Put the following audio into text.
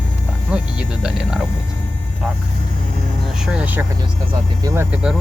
Так, ну і їду далі на роботу. Так, що я ще хотів сказати? Білети беру.